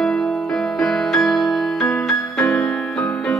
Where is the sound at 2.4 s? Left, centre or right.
Centre.